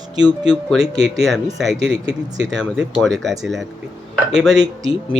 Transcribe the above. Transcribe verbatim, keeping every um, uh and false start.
Cube cube করে কেটে আমি সাইডে রেখে দিচ্ছি, এটা আমাদের পরে কাজে লাগবে। এবার একটি।